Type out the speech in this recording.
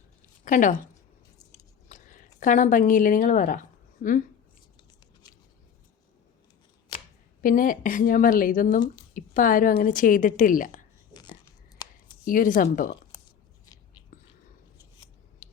കണ്ടോ, കാണാൻ ഭംഗിയില്ലേ? നിങ്ങൾ പറ. പിന്നെ ഞാൻ പറഞ്ഞില്ലേ, ഇതൊന്നും ഇപ്പം ആരും അങ്ങനെ ചെയ്തിട്ടില്ല ഈ ഒരു സംഭവം.